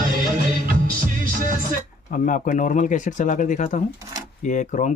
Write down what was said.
अब मैं आपको नॉर्मल कैसेट चलाकर दिखाता हूँ। ये क्रोम।